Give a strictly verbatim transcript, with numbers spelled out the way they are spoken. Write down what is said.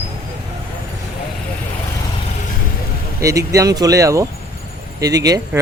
এদিক দিয়ে আমি চলে যাব এদিকে।